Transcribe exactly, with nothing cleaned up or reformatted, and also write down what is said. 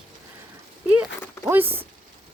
І ось.